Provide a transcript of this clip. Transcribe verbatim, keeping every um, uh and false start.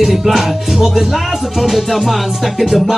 Blind. All the lies are from the minds stuck in the mind.